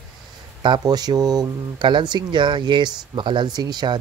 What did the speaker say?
Tapos yung kalansing niya, yes, makalansing siya.